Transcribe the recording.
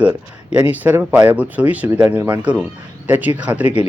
यांनी सर्व पायाभूत सोयी सुविधा निर्माण करून त्याची खात्री केली.